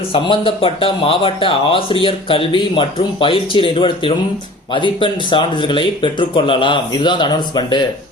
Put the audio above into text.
சம்பந்தப்பட்ட மாவட்ட ஆசிரியர் கல்வி மற்றும் பயிற்சி நிறுவனத்திலும் மதிப்பெண் சான்றிதழ்களை பெற்றுக்கொள்ளலாம். இதுதான் அந்த அனௌன்ஸ்மெண்ட்.